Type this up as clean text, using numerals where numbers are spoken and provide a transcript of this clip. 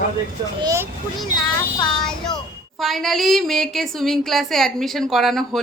এক্ষুনি লাফালো। ফাইনালি মেয়েকে সুইমিং ক্লাসে অ্যাডমিশন করানো হলো।